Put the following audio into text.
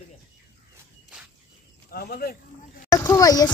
देखो भाई, ये।